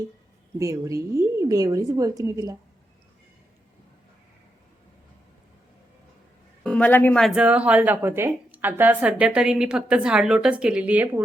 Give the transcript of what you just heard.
बेवरी बेवरीच बोलते मी तिला. तुम्हाला मी माझं हॉल दाखवते. आता सध्या तरी मी फक्त झाडलोटच केलेली आहे.